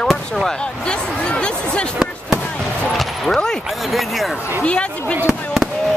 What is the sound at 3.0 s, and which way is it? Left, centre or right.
Speech, centre.